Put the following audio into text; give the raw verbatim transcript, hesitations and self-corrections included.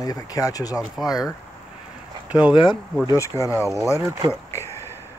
If it catches on fire. Till then, we're just gonna let her cook.